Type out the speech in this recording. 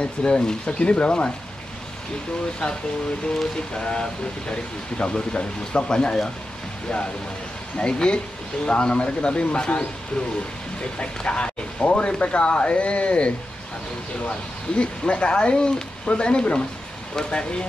Jreng. Segini berapa, Mas? Itu satu itu 33.000. 33.000. Stok banyak ya? Ya, lumayan. Nah, iki Itu tangan merek tapi mesti Bro, Ripek KAE. Oh, Ripek KAE. 1 kiloan. Iki nek KAE proteinnya berapa, Mas? Protein.